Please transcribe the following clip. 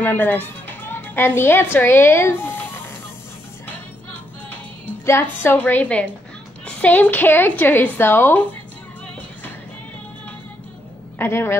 Remember this. And the answer is That's So Raven. Same characters though. I didn't really.